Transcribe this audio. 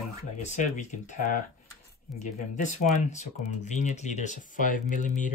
And like I said, we can tap and give him this one. So conveniently, there's a 5mm.